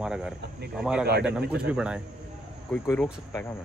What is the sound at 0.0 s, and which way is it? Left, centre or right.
Speech, centre.